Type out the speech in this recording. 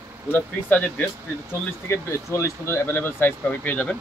এগুলো ফ্রি সাইজের ড্রেস, 40 থেকে 44 পর্যন্ত অ্যাভেলেবেল সাইজ পেয়ে যাবেন।